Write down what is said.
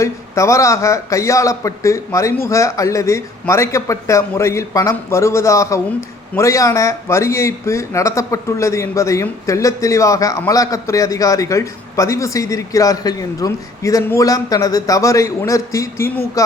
தவறாக கையாளப்பட்டு மறைமுக அல்லது மறைக்கப்பட்ட முறையில் பணம் வருவதாகவும் முறையான வரி ஏய்ப்பு நடத்தப்பட்டுள்ளது என்பதையும் தெள்ளத்தெளிவாக அமலாக்கத்துறை அதிகாரிகள் பதிவு செய்திருக்கிறார்கள் என்றும், இதன் மூலம் தனது தவறை உணர்த்தி திமுக.